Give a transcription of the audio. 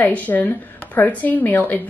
Protein Meal